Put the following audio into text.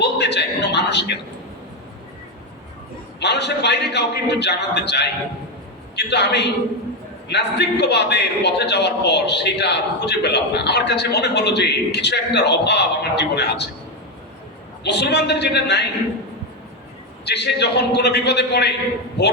বলতে চাই, কোনো মানুষকে না, মানুষের বাইরে কাউকে একটু জানাতে চাই, কিন্তু আমি নাস্তিক্যবাদের পথে যাওয়ার পর সেটা খুঁজে পেলাম না। আমার কাছে মনে হলো যে কিছু একটার অভাব আমার জীবনে আছে। মুসলমানদের যেটা নাই, যে সে যখন কোনো বিপদে পড়ে ভোর।